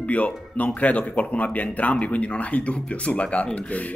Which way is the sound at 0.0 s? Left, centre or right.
Left.